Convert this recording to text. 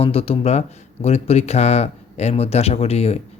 তো তোমরা গণিত পরীক্ষা এর মধ্যে আশা করি।